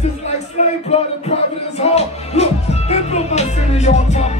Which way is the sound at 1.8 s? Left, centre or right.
Left.